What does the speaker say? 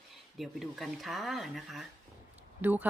เดี๋ยวไปดูกันค่ะนะคะ ดูค่ะ